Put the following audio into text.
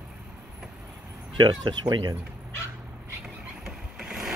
Just a swinging.